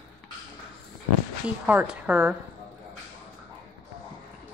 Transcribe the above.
He heart her.